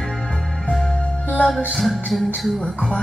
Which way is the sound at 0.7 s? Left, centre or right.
Centre.